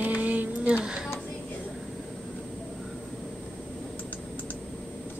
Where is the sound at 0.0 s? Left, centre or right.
Right.